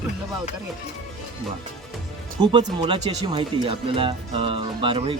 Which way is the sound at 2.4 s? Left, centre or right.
Centre.